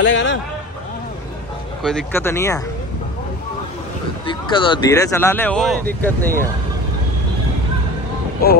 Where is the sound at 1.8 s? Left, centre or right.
Centre.